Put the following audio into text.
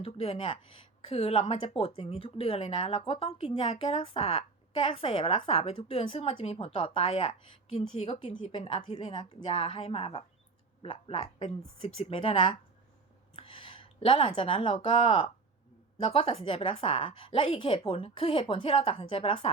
ทุกเดือนเนี่ย คือเรามันจะปวดอย่างนี้ทุกเดือนเลยนะ เราก็ต้องกินยาแก้รักษาแก้อักเสบรักษาไปทุกเดือน ซึ่งมันจะมีผลต่อไตอะกินทีก็กินทีเป็นอาทิตย์เลยนะ ยาให้มาแบบ หลายเป็นสิบสิบเม็ดอะนะ แล้วหลังจากนั้นเราก็ตัดสินใจไปรักษา และอีกเหตุผลคือเหตุผลที่เราตัดสินใจไปรักษา